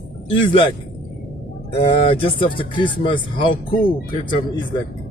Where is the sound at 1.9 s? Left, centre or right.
Left.